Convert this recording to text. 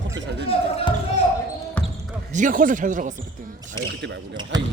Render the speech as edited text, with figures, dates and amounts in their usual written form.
커트 잘 됐는데. 네가 컷을 잘 들어갔어 그때는. 아니, 그때 말고 내가 하이.